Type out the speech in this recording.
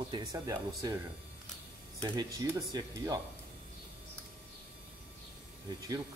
Potência dela, ou seja, você retira-se aqui, ó, retira o